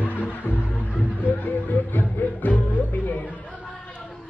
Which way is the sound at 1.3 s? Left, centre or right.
Left.